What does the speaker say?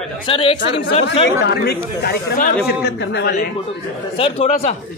Sir एक second sir, sir धार्मिक कार्यक्रम में शिरकत करने वाले हैं। सर थोड़ा सा।